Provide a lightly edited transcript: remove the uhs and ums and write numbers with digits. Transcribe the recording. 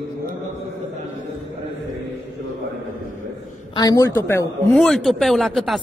Ai mult tupeu, mult tupeu la cât.